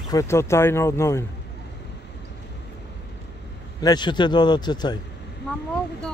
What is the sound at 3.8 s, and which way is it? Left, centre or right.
A man's voice, centre.